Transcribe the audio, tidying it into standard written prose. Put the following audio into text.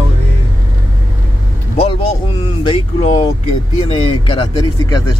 Volvo, un vehículo que tiene características de